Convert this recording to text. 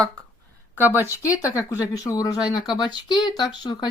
Так, кабачки, так як уже пішов урожай на кабачки, так що.